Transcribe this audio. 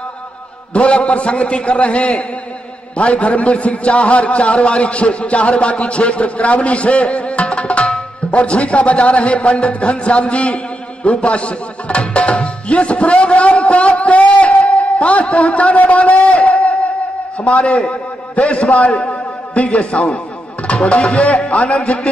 ढोलक पर संगति कर रहे हैं भाई धर्मवीर सिंह चाहर, चाहरबाटी क्षेत्र करावली से, और झीका बजा रहे हैं पंडित घनश्याम जी रूपा। इस प्रोग्राम को आपके पास पहुंचाने वाले हमारे देशवाल डीजे साउंड। तो लीजिए आनंद।